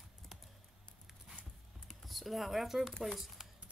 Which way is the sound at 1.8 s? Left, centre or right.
Centre.